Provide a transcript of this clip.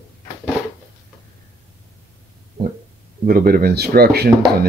A little bit of instructions on